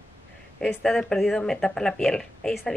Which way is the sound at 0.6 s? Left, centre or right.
Centre.